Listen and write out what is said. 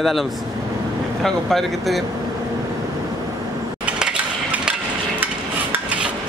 Daloms. Chao, compadre, que esté bien.